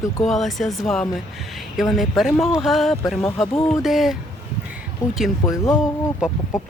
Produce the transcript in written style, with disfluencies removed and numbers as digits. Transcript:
Спілкувалася з вами. І вони: "Перемога, перемога буде. Путін пуйло, па-па-па".